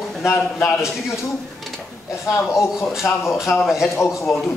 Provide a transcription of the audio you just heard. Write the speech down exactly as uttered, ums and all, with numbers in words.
Naar, naar de studio toe. En gaan we, ook, gaan we, gaan we het ook gewoon doen.